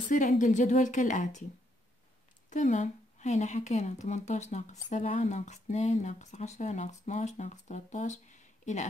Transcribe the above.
يصير عندي الجدول كالآتي. تمام، هينا حكينا 18 ناقص 7 ناقص 2 ناقص 10 ناقص 12 ناقص 13 إلى.